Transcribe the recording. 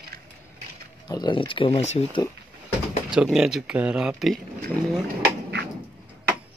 Matanya juga masih utuh. Joknya juga rapi semua.